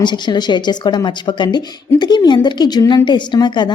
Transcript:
సెక్షన్లో షేర్ చేసుకోవడం మర్చిపోకండి. ఇంతకీ మీ అందరికీ జున్ను అంటే ఇష్టమా కదా?